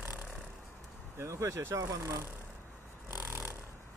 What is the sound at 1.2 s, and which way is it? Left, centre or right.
Speech, right.